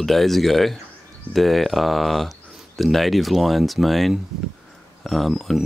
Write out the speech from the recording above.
Days ago, there are the native lion's mane on.